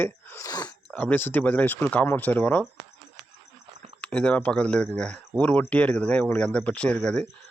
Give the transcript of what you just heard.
அப்படியே சுற்றி பார்த்தீங்கன்னா ஸ்கூல் காம்பவுண்ட் சுவர் வரும். இதெல்லாம் பக்கத்தில் இருக்குங்க. ஊர் ஒட்டியே இருக்குதுங்க. உங்களுக்கு எந்த பிரச்சனையும் இருக்காது.